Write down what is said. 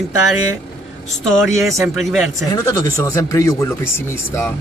Inventare storie sempre diverse. Hai notato che sono sempre io quello pessimista?